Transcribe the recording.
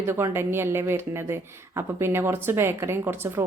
ഇത് കൊണ്ട് തന്നെയല്ലേ വരുന്നത്. അപ്പോൾ പിന്നെ കുറച്ച് ബേക്കറിയും കുറച്ച്.